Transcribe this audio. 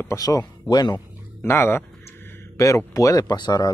Pasó? Bueno, nada, pero puede pasar algo.